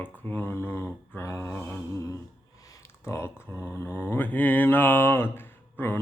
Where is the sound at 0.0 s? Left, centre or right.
Left.